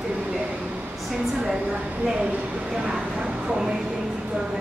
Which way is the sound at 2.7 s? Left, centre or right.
Centre.